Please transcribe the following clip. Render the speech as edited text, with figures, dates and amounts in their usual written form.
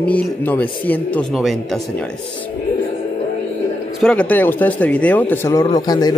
1990, señores. Espero que te haya gustado este video. Te saludo Rulo Janda.